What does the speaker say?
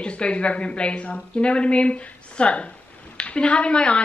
It just goes with everything blazer, you know what I mean? So I've been having my eye